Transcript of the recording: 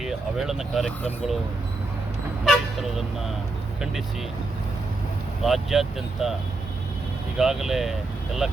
ಅವಹೇಳನ ಕಾರ್ಯಕ್ರಮಗಳು ನಡೆಯುತ್ತಿರುವುದನ್ನು ಖಂಡಿಸಿ ರಾಜ್ಯಾದ್ಯಂತ ಈಗಾಗಲೇ ಎಲ್ಲ.